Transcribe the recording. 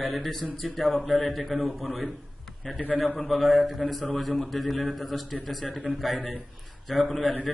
व्हॅलिडेशनची tab आपल्याला या ठिकाणी ओपन होईल. या ठिकाणी आपण बघा, या ठिकाणी सर्व जे मुद्दे दिलेले आहेत त्याचा स्टेटस या ठिकाणी काही नाही. ज्यावेळी आपण व्हॅलिडेट.